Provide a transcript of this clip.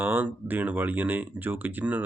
دین والیاں نیں، جو کہ جنہاں۔